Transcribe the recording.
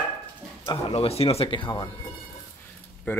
Ah, los vecinos se quejaban. Pero